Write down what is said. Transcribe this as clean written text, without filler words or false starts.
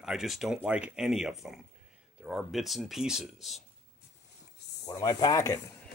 I just don't like any of them. There are bits and pieces. What am I packing?